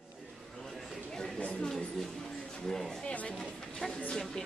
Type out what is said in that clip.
They have a truck stampede.